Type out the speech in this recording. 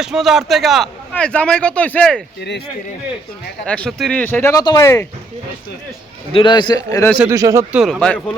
মজা হাট থেকে। এই জামাই কত হইছে? 130। এটা কত ভাই? দুইটা হইছে, এটা হইছে 270 ভাই।